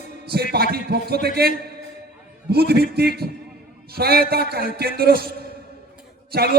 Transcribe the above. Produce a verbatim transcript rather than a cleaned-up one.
সেই পার্টির পক্ষ থেকে বুথ ভিত্তিক সহায়তা কেন্দ্র চালু।